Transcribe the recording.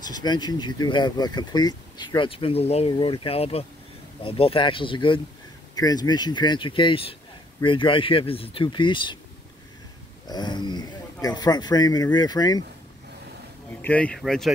Suspensions, you do have a complete strut, spindle, lower, rotor caliper. Both axles are good. Transmission, transfer case, rear driveshaft is a two-piece. Got a front frame and a rear frame. Okay, right side.